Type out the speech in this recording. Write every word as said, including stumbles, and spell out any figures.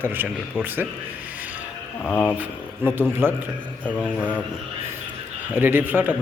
কারোশন road পড়ছে। নতুন flat এবং রেডি ফ্ল্যাট।